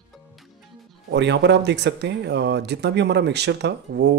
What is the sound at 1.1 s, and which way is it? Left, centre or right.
Speech, right.